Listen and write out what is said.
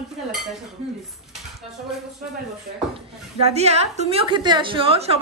রাদিয়া, তুমিও খেতে আসো।